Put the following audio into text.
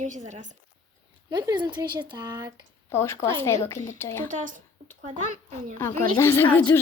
Widzimy się zaraz. Mój prezentuje się tak. Połóż koło Fajnie. swojego Kinder Joya. Tu teraz odkładam? O nie. O kurde, za dużo.